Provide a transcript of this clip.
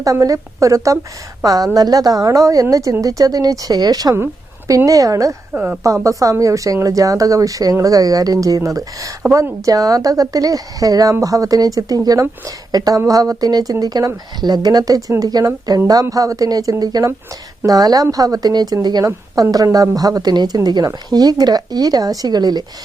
തമ്മിൽ പൊരുത്തം നല്ലതാണോ എന്ന് ചിന്തിച്ചതിന് ശേഷം പിന്നെയാണ് പാപസാമ്യ വിഷയങ്ങൾ, ജാതക വിഷയങ്ങൾ കൈകാര്യം ചെയ്യുന്നത്. അപ്പം ജാതകത്തിൽ 7-ാം ഭാവത്തിനെ ചിന്തിക്കണം, 8-ാം ഭാവത്തിനെ ചിന്തിക്കണം, ലഗ്നത്തെ ചിന്തിക്കണം, 2-ാം ഭാവത്തിനെ ചിന്തിക്കണം, 4-ാം ഭാവത്തിനെ ചിന്തിക്കണം, 12-ാം ഭാവത്തിനെ ചിന്തിക്കണം. ഈ രാശികളിൽ